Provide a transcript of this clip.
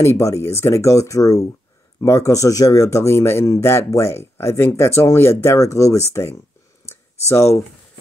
Anybody is going to go through Marcos Rogerio de Lima in that way. I think that's only a Derrick Lewis thing. So,